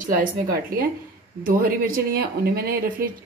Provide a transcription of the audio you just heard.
Slice में काट लिया है। 2 हरी मिर्चें ली हैं, उन्हें मैंने रफली।